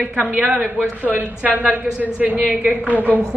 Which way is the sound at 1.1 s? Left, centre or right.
Right.